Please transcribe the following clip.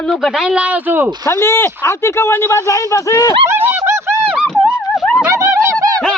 નું ઘટાઈને લાવ્યો છું. સલી આવતી કવાની બાદ લાઈન પછી.